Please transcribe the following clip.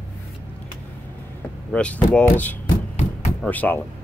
The rest of the walls are solid.